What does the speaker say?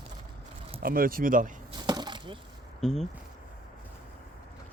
A my lecimy dalej. Mhm.